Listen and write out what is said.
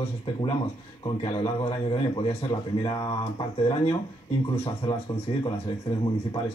Especulamos con que a lo largo del año que viene podía ser la primera parte del año, incluso hacerlas coincidir con las elecciones municipales.